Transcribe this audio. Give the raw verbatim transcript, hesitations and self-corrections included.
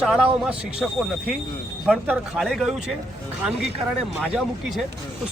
શાળાઓમાં શિક્ષકો નથી, ભણતર ખાળે ગયું છે, ખાનગીકરણે માજા મૂકી છે. તો.